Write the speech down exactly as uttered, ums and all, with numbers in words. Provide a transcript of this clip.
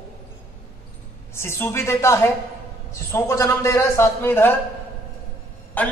शिशु भी देता है, शिशुओं को जन्म दे रहा है, साथ में इधर।